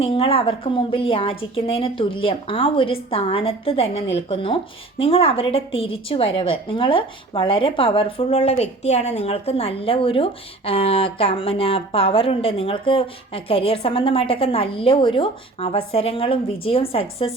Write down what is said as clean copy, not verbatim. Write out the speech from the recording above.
നിങ്ങൾ അവർക്ക് മുമ്പിൽ യാചിക്കുന്നതിന് തുല്യം ആ ഒരു സ്ഥാനത്ത് തന്നെ നിൽക്കുന്നു. നിങ്ങൾ അവരുടെ തിരിച്ചു വരവ്, നിങ്ങൾ വളരെ പവർഫുള്ളുള്ള വ്യക്തിയാണ്. നിങ്ങൾക്ക് നല്ല ഒരു പിന്നെ പവറുണ്ട്. നിങ്ങൾക്ക് കരിയർ സംബന്ധമായിട്ടൊക്കെ നല്ല ഒരു അവസരങ്ങളും വിജയവും സക്സസ്.